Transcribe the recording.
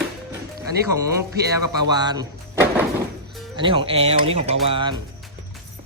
อันนี้ของพี่แอลกับปาวาน อันนี้ของแอลอันนี้ของปาวาน